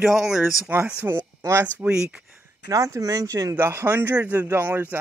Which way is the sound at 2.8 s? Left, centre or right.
Right.